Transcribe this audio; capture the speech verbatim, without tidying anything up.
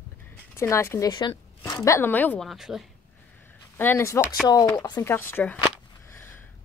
It's in nice condition. Better than my other one, actually. And then this Vauxhall, I think Astra.